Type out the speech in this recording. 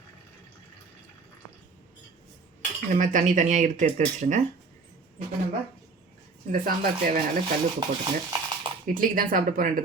இந்த மாதிரி தனி தனியாக எடுத்து எடுத்து வச்சுருங்க. இப்போ நம்ம இந்த சாம்பார் தேவையான அளவு கல் உப்பு போட்டுக்கோங்க. இட்லிக்கு தான் சாப்பிட போகிறேன்.